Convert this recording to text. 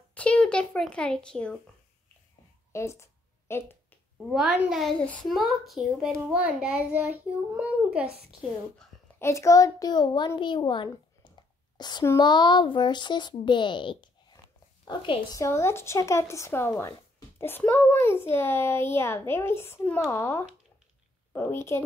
Two different kind of cube. It's one that is a small cube and one that is a humongous cube. It's going to do a 1v1. Small versus big. Okay, so let's check out the small one. The small one is, yeah, very small, but we can